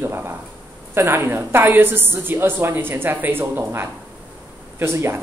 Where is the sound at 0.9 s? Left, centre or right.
Right.